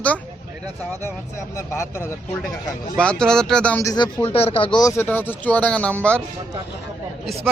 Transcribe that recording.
তো? এটা চাওয়া দাম হচ্ছে আপনার 72,000, ফুল টাকার কাগজ। 72,000 টাকা দাম দিছে, ফুল টাকার কাগজ। এটা হচ্ছে চুয়াডাঙ্গা নাম্বার।